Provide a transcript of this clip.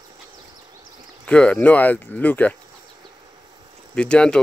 Good. No, I look. Be gentle.